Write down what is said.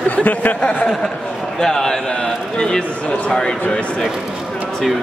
No, it uses an Atari joystick to